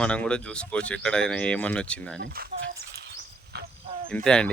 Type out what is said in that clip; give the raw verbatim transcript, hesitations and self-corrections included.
మనం కూడా చూసుకోవచ్చు ఎక్కడైనా ఏమన్నా వచ్చిందా అని. ఇంతే అండి.